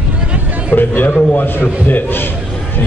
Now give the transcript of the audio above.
But if you ever watched her pitch, she